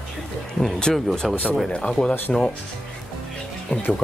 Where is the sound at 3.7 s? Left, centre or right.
Left.